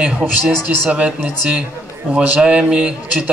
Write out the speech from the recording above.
Общински съветници, уважаеми читатели.